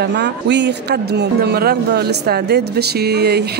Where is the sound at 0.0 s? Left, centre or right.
Right.